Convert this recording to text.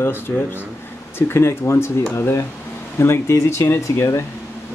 Strips to connect one to the other and like daisy chain it together.